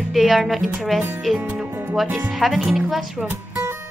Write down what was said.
They are not interested in what is happening in the classroom.